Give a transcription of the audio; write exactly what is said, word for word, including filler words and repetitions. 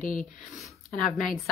And I've made